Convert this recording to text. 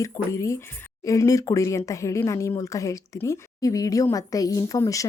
ನೀರು ಕುಡೀರಿ, ಎಳ್ನೀರು ಕುಡೀರಿ ಅಂತ ಹೇಳಿ ನಾನು ಈ ಮೂಲಕ ಹೇಳ್ತೀನಿ. ಈ ವಿಡಿಯೋ ಮತ್ತು ಈ ಇನ್ಫಾರ್ಮೇಷನ್.